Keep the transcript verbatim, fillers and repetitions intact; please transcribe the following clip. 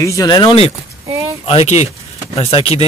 Vídeo, né não, Nico? É. Olha aqui, nós tá aqui dentro.